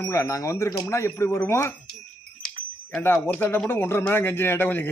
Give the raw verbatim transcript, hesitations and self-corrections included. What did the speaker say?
நாங்கள் வந்திருக்கோம்னா எப்படி வருவோம்? ஏண்டா ஒருத்தர்ட்ட மட்டும் ஒன்றரை மணி நேரம் கெஞ்சினேட்டா கொஞ்சம்.